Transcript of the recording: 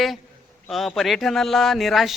पर्यटनाला निराश.